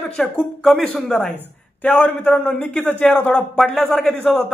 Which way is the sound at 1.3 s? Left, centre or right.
Left.